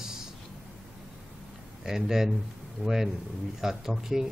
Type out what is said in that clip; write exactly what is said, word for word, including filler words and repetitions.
And then when we are talking.